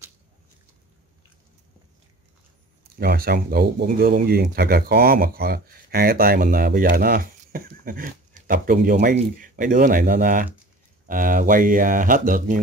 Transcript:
Rồi xong, đủ 4 đứa 4 viên. Thật là khó mà khó, hai cái tay mình bây giờ nó tập trung vô mấy đứa này nên quay hết được. Nhưng.